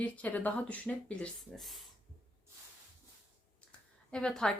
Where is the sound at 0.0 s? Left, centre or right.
Left.